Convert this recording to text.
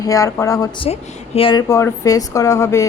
Hair করা হচ্ছে, হেয়ারের পর ফেস করা হবে।